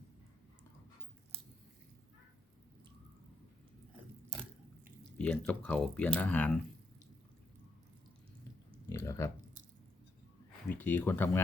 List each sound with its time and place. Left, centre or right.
5.1 s speech: centre
8.9 s a sound: centre
10.7 s speech: centre